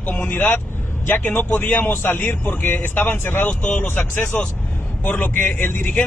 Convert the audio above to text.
Comunidad, ya que no podíamos salir porque estaban cerrados todos los accesos, por lo que el dirigente